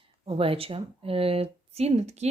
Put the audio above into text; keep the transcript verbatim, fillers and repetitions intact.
Овеча. Ці нитки.